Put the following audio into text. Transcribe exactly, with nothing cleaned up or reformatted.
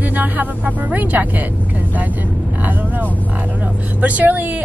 Did not have a proper rain jacket because I didn't, I don't know, I don't know. But surely.